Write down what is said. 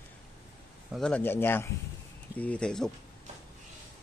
Nó rất là nhẹ nhàng, đi thể dục.